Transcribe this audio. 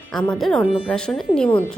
আমাদের অন্নপ্রাশনের নিমন্ত্রণ।